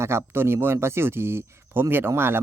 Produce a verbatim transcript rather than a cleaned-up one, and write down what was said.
นะครับตัวนี้บ่แม่นปลาซิวที่ผมเฮ็ดออกมาแล้ว